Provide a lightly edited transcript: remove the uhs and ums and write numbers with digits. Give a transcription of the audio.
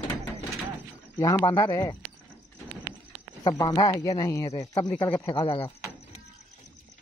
यहाँ बांधा रे, सब बांधा है ये नहीं है रे, सब निकल के फेंका जाएगा।